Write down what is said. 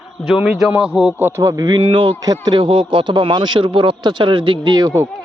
জমি জমা হোক অথবা বিভিন্ন ক্ষেত্রে হোক অথবা মানুষের উপর অত্যাচারের দিক দিয়ে হোক।